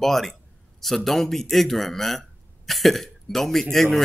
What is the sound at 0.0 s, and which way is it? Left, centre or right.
A man's voice, centre.